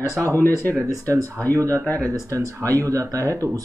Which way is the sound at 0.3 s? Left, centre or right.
Left.